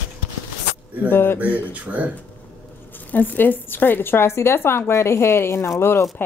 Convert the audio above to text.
It ain't bad to try. It's great to try. See, that's why I'm glad they had it in a little pack.